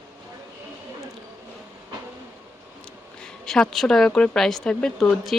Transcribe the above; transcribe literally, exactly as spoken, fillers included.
সাতশো টাকা করে প্রাইস থাকবে। তো যে।